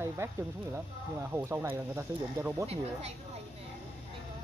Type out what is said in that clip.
Vác chân xuống nhiều lắm, nhưng mà hồ sâu này là người ta sử dụng cho robot nhiều.